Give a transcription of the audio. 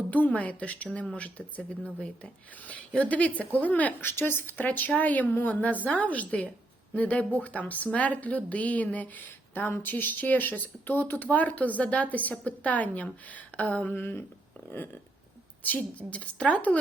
Думаєте, що не можете це відновити. І от дивіться, коли ми щось втрачаємо назавжди, не дай Бог, там смерть людини, там, чи ще щось, то тут варто задатися питанням, чи втратили